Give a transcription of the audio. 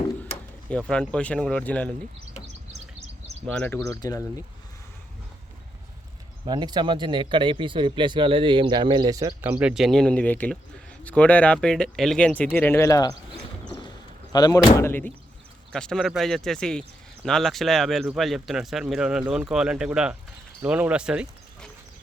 ఇక front position కూడా original ఉంది, బానట్ కూడా ఒరిజినల్ ఉంది. బండికి సంబంధించింది ఎక్కడ ఏ పీసు రిప్లేస్ కాలేదు, ఏం డ్యామేజ్ లేదు sir. Complete genuine ఉంది vehicle. Skoda rapid elegance ఇది, 2013 మోడల్ ఇది. కస్టమర్ ప్రైస్ వచ్చేసి 4,50,000 రూపాయలు చెప్తున్నారు సార్. మీరు ఏమైనా లోన్ కావాలంటే కూడా లోన్ కూడా వస్తుంది.